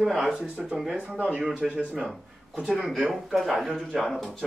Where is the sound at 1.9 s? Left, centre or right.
Centre.